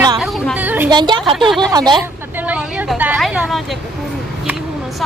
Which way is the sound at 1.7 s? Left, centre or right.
Centre.